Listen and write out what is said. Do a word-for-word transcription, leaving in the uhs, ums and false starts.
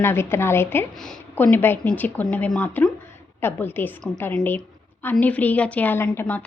విత్తనాలు అయితే కొన్ని బయట నుంచి కొన్నవి మాత్రం డబ్బులు తీసుకుంటారండి. అన్నీ ఫ్రీగా చేయాలంటే మాత్రం.